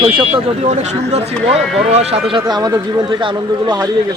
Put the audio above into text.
শৈশবটা যদিও অনেক সুন্দর ছিল, বড় হওয়ার সাথে সাথে আমাদের জীবন থেকে আনন্দগুলো হারিয়ে গেছে।